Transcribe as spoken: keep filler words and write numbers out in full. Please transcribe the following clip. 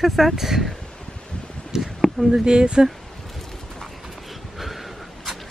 Gezet. Onder deze.